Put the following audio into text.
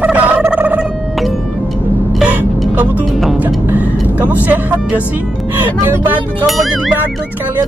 Kamu tuh, kamu sehat gak sih? Emang Kayak badut, kamu mau jadi badut kalian.